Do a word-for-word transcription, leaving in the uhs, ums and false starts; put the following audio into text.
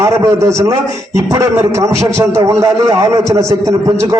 మారబోయే దేశంలో ఇప్పుడే మీరు క్రమశిక్షణతో ఉండాలి, ఆలోచన శక్తిని పెంచుకో.